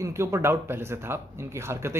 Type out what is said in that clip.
इनके ऊपर डाउट पहले से था, इनकी हरकतें।